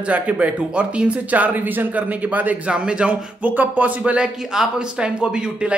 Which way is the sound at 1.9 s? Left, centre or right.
Right.